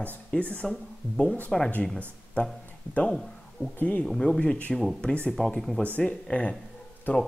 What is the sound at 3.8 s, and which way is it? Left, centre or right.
Speech, left.